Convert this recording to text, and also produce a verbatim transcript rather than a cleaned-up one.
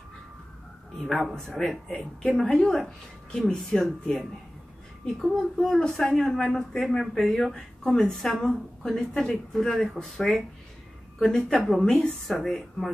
Y vamos a ver en qué nos ayuda, qué misión tiene. Y como todos los años, hermanos, ustedes me han pedido, comenzamos con esta lectura de Josué, con esta promesa de Moisés.